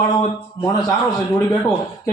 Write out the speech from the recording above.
વાળો માણસ સારો છે, જોડી બેઠો કે.